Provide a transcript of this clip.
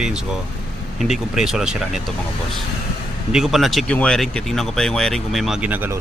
Ko, hindi compressor ang sira nito, mga boss. Hindi ko pa na-check yung wiring, titingnan ko pa yung wiring kung may mga ginagalaw.